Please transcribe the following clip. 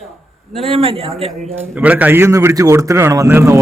ഇന്നലെ ഞാൻ മര്യാദയ്ക്ക് ഇവിടെ കൈയൊന്ന് പിടിച്ച് കൊടുത്തിട്ട് വേണം വന്നു കിടന്ന്.